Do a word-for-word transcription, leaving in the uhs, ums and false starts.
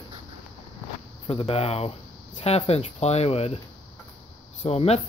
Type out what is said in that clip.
For the bow. It's half inch plywood. So a method.